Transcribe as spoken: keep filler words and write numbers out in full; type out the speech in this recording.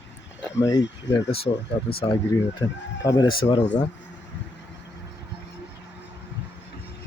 Hemen ilk ileride sol zaten sağa giriyor zaten. Tabelası var orada.